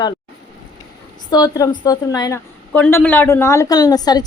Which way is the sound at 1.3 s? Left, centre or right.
Centre.